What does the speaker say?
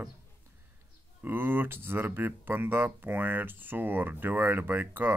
8 ضربِ 15.4 ڈِوایڈ باے 11۔